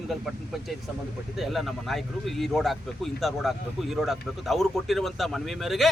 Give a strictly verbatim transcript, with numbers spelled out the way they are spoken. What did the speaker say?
ಪಟ್ಟಣ ಪಂಚಾಯತ್ ಸಂಬಂಧಪಟ್ಟಿದ್ದ ಎಲ್ಲ ನಮ್ಮ ನಾಯಕರು ಈ ರೋಡ್ ಹಾಕಬೇಕು, ಇಂಥ ರೋಡ್ ಹಾಕಬೇಕು, ಈ ರೋಡ್ ಹಾಕಬೇಕು ಅಂತ ಅವರು ಕೊಟ್ಟಿರುವಂಥ ಮನವಿ ಮೇರೆಗೆ.